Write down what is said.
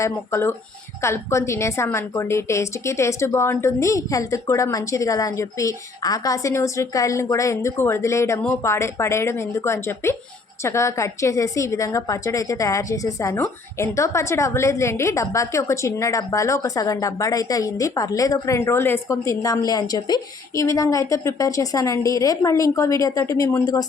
ముక్కలు కలుపుకొని తినేసామనుకోండి, టేస్ట్కి టేస్ట్ బాగుంటుంది, హెల్త్కి కూడా మంచిది కదా అని చెప్పి ఆ కాసిన ఉసిరికాయలను కూడా ఎందుకు వదిలేయడము, పడేయడం ఎందుకు అని చెప్పి చక్కగా కట్ చేసేసి ఈ విధంగా పచ్చడి అయితే తయారు చేసేసాను. ఎంతో పచ్చడి అవ్వలేదులేండి, డబ్బాకి ఒక చిన్న డబ్బాలో ఒక సగం డబ్బాడైతే అయ్యింది. పర్లేదు, ఒక 2 రోజులు వేసుకొని తిందాంలే అని చెప్పి ఈ విధంగా అయితే ప్రిపేర్ చేశానండి. రేపు మళ్ళీ ఇంకో వీడియోతోటి మీ ముందుకు వస్తాను.